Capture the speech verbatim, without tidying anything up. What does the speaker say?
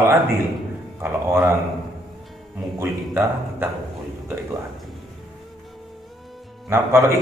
Adil, kalau orang mukul kita, kita mukul juga, itu adil. Nah, kalau